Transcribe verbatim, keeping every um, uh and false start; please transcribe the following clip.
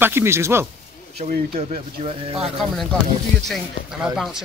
Backing music as well. Shall we do a bit of a duet here? All right, come on then, go on. You do your thing, and I'll bounce.